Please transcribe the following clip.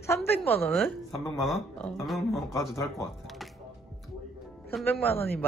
300만 원은? 300만 원? 어. 300만 원까지도 할 것 같아. 300만 원이.